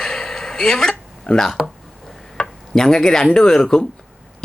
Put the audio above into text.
എവിടെ? ഉണ്ടാ, ഞങ്ങൾക്ക് രണ്ടുപേർക്കും.